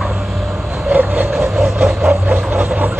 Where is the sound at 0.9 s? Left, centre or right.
Right.